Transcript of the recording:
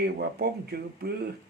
ว่าผมชื่อพรือ